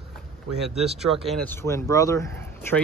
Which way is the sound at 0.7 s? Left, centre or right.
Right.